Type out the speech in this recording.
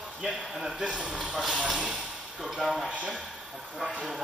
Yeah, and then this will go to the back of my knee, go down my shin, and collect all.